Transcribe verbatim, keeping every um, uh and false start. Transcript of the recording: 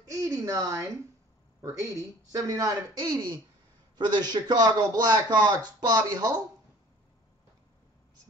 eighty-nine, or eighty, seventy-nine of eighty for the Chicago Blackhawks, Bobby Hull.